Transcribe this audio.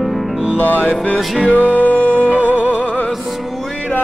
Life is yours, sweet.